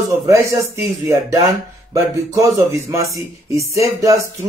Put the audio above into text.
Of righteous things we had done, but because of his mercy, he saved us through.